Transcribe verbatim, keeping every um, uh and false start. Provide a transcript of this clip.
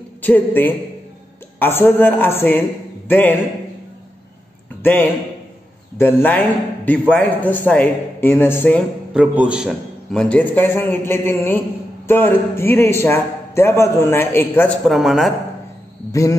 छेदते. असं जर असेल, then then the line divide the side in a same proportion. म्हणजेच काय सांगितले त्यांनी? तर ती रेषा त्या बाजूंना एकाच प्रमाणात भिन्न.